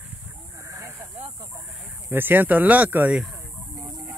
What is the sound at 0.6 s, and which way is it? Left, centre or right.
Snake, right.